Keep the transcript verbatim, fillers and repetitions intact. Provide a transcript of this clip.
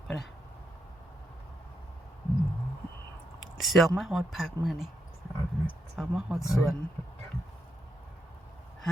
พุ่นน่ะ สิออกมาหดผักมื้อนี้ ออกมาหดสวน.